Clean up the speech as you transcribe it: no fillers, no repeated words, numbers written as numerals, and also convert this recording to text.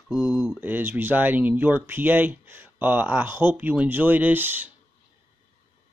who is residing in York, PA. I hope you enjoy this.